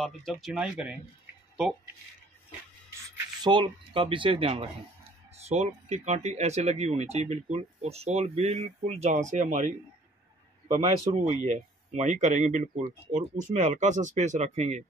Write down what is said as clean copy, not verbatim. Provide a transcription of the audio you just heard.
जब चिनाई करें तो सोल का विशेष ध्यान रखें। सोल की कांटी ऐसे लगी होनी चाहिए बिल्कुल, और सोल बिल्कुल जहाँ से हमारी पैमाइश शुरू हुई है वहीं करेंगे बिल्कुल, और उसमें हल्का सा स्पेस रखेंगे।